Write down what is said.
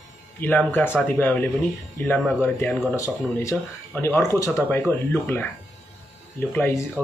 इलामका साथीभाइहरूले पनि इलाममा गएर ध्यान गर्न सक्नुहुनेछ। अनि अर्को छ तपाईँको लुक्ला। लुक्ला इज.